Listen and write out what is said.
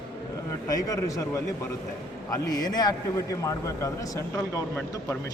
Tiger ರಿಸರ್ವಲ್ಲಿ ಬರುತ್ತೆ. ಅಲ್ಲಿ ಏನೇ ಆ್ಯಕ್ಟಿವಿಟಿ ಮಾಡಬೇಕಾದ್ರೆ ಸೆಂಟ್ರಲ್ ಗೌರ್ಮೆಂಟ್ದು ಪರ್ಮಿಷನ್.